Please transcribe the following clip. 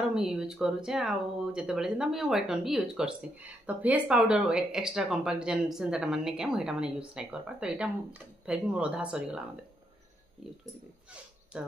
ମୁଇଁ ୟୁଜ୍ କରୁଛେଁ। ଆଉ ଯେତେବେଳେ ଯେନ୍ତା ମୁଇଁ ହ୍ୱାଇଟ୍ ଟୋନ୍ ବି ୟୁଜ୍ କରସି। ତ face powder extra compact ଯେନ୍ ସେନ୍ତାଟା ମାନେ କେଁ ମୁଇଁ ହେଟା ମାନେ ୟୁଜ୍ ନାଇଁ କରବାର୍। ତ ଏଇଟା ଫେର୍ ବି ମୋର୍ ଅଧା ସରିଗଲା, ମତେ ୟୁଜ୍ କରିବି। ତ।